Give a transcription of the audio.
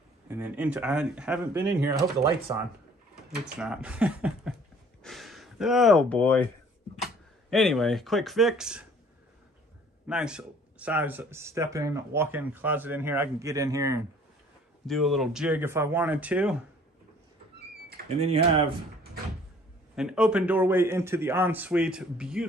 And then into, I haven't been in here. I hope the light's on. It's not. Oh boy. Anyway, quick fix. Nice size step-in, walk-in closet in here. I can get in here and do a little jig if I wanted to. And then you have an open doorway into the ensuite. Beautiful.